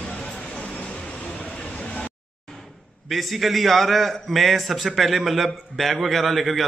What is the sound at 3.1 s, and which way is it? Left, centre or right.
A man's voice, centre.